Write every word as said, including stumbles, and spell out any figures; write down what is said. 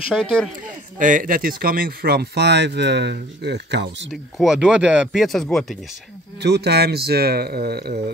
Šeit ir, Uh, that is coming from five uh, uh, cows. Ko dod eh, piecas gotiņas. Two times uh, uh, uh,